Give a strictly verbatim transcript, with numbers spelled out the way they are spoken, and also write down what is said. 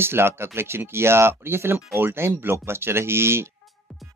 लाख का कलेक्शन किया और ये film all time blockbuster रही।